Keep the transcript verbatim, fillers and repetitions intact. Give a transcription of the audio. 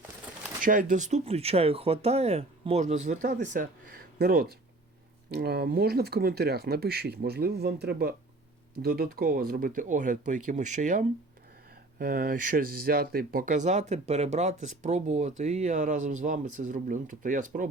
Чай доступний, чаю хватає, можна звертатися. Народ, а, можна в коментарях напишіть, можливо, вам треба додатково зробити огляд по якимось чаям, е, щось взяти, показати, перебрати, спробувати. І я разом з вами це зроблю. Ну, тобто я спробую.